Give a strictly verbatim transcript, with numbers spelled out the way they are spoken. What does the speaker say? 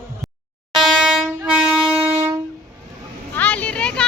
आली रे.